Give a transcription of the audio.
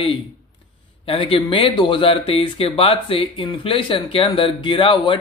यानी कि मई 2023 के बाद से इन्फ्लेशन के अंदर गिरावट।